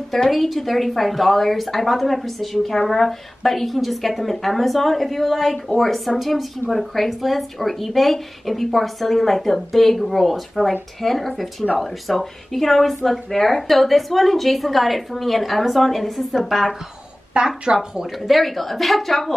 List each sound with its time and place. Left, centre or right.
0.3 s speech: centre
17.3 s speech: right
18.2 s speech: centre